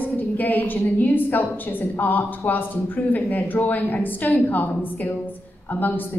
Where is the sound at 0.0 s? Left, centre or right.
Left.